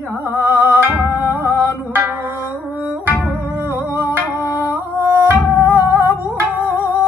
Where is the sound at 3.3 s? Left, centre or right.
Right.